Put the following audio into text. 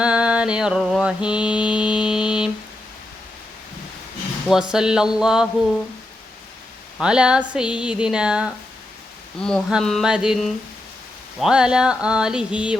الرحيم. وصلى الله على سيدنا മുഹമ്മദിൻ വഅലാ ആലിഹി.